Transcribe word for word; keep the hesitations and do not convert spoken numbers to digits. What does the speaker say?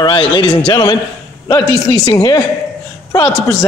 All right, ladies and gentlemen, Northeast Leasing here, proud to present.